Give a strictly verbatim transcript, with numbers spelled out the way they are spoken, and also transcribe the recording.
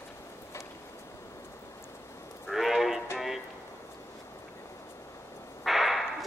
Ready.